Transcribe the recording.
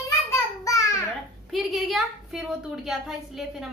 फिर गिर गया, फिर वो टूट गया था, इसलिए फिर हम।